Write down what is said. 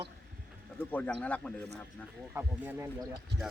แต่ทุกคนยังน่ารักเหมือนเดิมนะครับนะ โอ้ครับผมแม่นแม่นเดี๋ยวเดี๋ยว อยาก